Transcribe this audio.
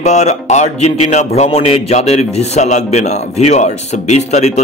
এবার আর্জেন্টিনা ভ্রমণে যাদের ভিসা লাগবে না, ভিউয়ার্স বিস্তারিত।